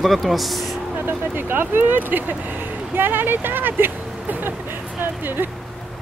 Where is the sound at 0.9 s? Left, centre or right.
Right.